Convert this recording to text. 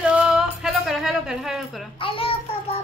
Hello, hello କର, hello କର, hello କର।